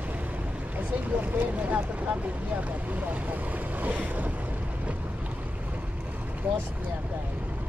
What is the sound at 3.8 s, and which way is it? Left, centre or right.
Boat, right.